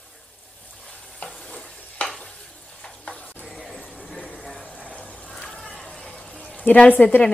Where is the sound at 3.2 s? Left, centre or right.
Left.